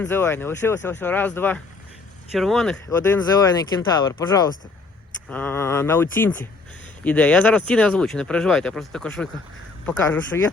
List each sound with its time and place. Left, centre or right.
0.0 s speech: centre